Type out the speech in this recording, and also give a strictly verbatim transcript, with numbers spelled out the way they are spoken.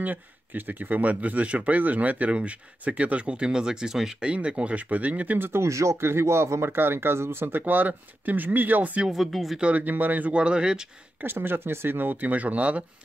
Que isto aqui foi uma das surpresas, não é? Termos Saquetas com últimas aquisições ainda com raspadinha. Temos então o Joca Rio Ave a marcar em casa do Santa Clara. Temos Miguel Silva do Vitória de Guimarães, o guarda-redes, que este também já tinha saído na última jornada.